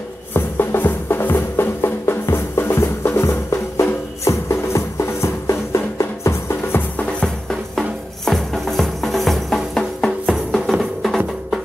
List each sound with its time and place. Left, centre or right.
0.3 s music: left
6.7 s music: left
7.1 s music: centre